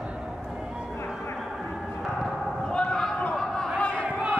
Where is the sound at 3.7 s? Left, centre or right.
Left.